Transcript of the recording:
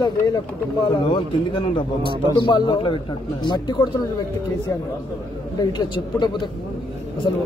వేల కుటుంబాల్లో మట్టి కొడుతున్న వ్యక్తి కేసీఆర్ గారు. అంటే ఇట్లా చెప్పుట పోతే అసలు.